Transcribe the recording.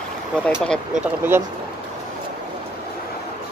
Kuha tayo takip. May takip na dyan.